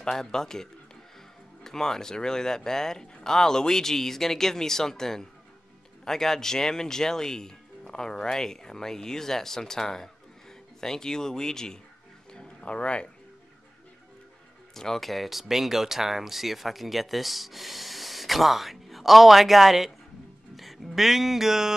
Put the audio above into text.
Buy a bucket. Come on, is it really that bad? Ah, Luigi, he's gonna give me something. I got jam and jelly. Alright, I might use that sometime. Thank you, Luigi. Alright. Okay, it's bingo time. Let's see if I can get this. Come on. Oh, I got it. Bingo.